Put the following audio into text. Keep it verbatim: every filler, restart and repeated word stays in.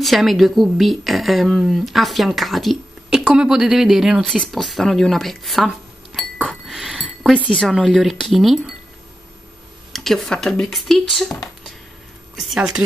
Insieme i due cubi ehm, affiancati e come potete vedere non si spostano di una pezza. Ecco, questi sono gli orecchini che ho fatto al brick stitch, questi altri.